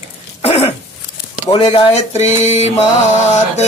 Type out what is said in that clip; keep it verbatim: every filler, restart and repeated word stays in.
बोले गायत्री मात।